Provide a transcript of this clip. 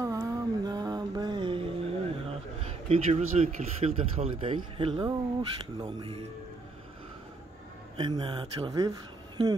In Jerusalem, you can feel that holiday. Hello, Shlomi. In Tel Aviv?